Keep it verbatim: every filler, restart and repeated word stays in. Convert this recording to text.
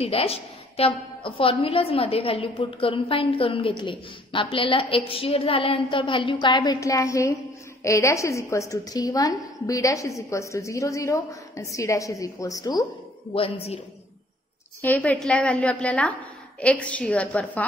dash त्या फॉर्म्युलाजमध्ये value put करून find करून घेतले. आपल्याला एक्स शिअर झाल्यानंतर व्हॅल्यू काय भेटले आहे? A dash is equals to three one, B dash is equals to zero zero आणि C dash is equals to one zero. हे भेटलं आहे व्हॅल्यू आपल्याला x shear perform.